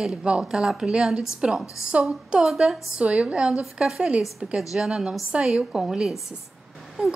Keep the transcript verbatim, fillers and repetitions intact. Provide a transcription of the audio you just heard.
Ele volta lá pro Leandro e diz: pronto, sou toda sua. E o Leandro fica feliz, porque a Diana não saiu com o Ulisses.